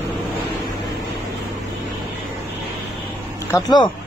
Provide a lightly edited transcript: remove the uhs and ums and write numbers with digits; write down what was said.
কাটলো।